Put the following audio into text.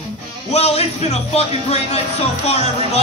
Well, it's been a fucking great night so far, everybody.